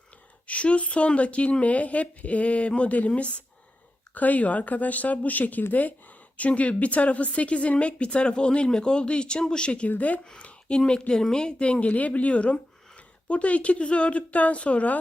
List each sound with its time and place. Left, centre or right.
0.4 s a woman's voice: left
4.1 s a woman's voice: left